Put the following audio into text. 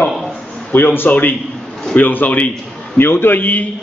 不用受力，不用受力。牛顿一。